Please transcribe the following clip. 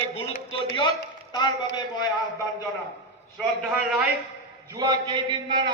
গুৰুত্ব দিয়ক, তাৰ বাবে মই আহ্বান জনাম। শ্ৰদ্ধাৰ ৰাইজ, যোৱা কেইদিনমান।